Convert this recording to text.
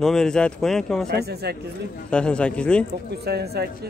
Nomeringizni aytib qo'ying aka bo'lmasa. 88lik. 88lik. 988.